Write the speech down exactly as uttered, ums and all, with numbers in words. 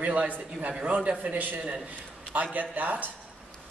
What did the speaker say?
Realize that you have your own definition, and I get that.